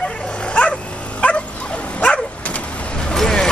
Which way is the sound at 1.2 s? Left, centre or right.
Left.